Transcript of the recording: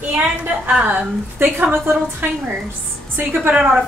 And they come with little timers. So you could put it on a